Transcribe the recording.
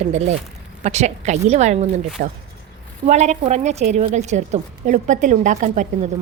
ഉണ്ടല്ലേ, പക്ഷെ കയ്യിൽ വഴങ്ങുന്നുണ്ട് കേട്ടോ. വളരെ കുറഞ്ഞ ചേരുവകൾ ചേർത്തും എളുപ്പത്തിൽ ഉണ്ടാക്കാൻ പറ്റുന്നതും.